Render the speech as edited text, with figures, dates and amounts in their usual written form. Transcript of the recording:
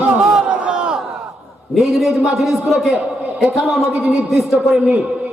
নিজ নিজ মাজলিসগুলোকে এখানেও নবীজি নির্দিষ্ট করেননি।